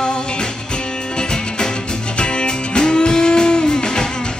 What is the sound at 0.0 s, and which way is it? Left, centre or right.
Music, centre.